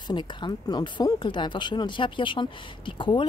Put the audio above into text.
Kanten und funkelt einfach schön. Und ich habe hier schon die Kohle.